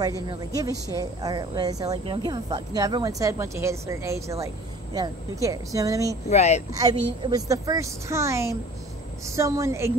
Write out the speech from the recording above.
I didn't really give a shit, or it was like, you don't give a fuck. You know, everyone said once you hit a certain age, they're like, you know, who cares? You know what I mean? Right. I mean, it was the first time someone